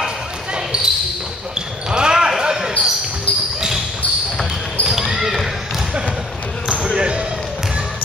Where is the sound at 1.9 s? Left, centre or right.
Right.